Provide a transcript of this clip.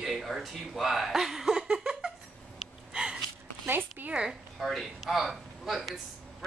P-A-R-T-Y. Nice beer. Party. Oh, look, it's.